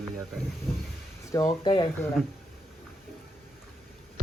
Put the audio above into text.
സ്റ്റോക്കായി ഇവിടെ.